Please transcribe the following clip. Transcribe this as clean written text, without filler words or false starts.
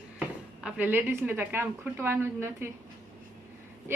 આપણે લેડીઝને તો કામ ખૂટવાનું જ નથી.